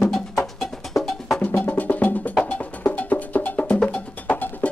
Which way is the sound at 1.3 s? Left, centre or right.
Left.